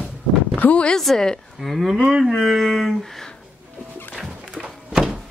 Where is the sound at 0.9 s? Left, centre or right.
Centre.